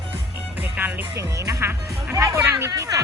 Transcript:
บริการลิฟต์อย่างนี้นะคะถ้าโกดังมีที่จอด